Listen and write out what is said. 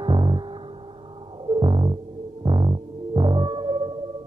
(no speech)